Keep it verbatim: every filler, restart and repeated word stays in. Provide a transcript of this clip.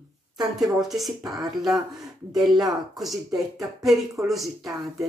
Tante volte si parla della cosiddetta pericolosità.